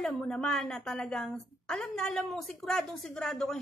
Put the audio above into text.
Alam mo naman na talagang, alam na alam mo, siguradong sigurado kang